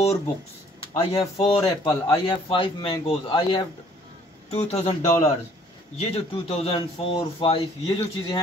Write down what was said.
Books, I have 4 apple, I have 5 mangoes, I have $2000। ये जो 2000, 4, 5 ये जो चीज़ें हैं।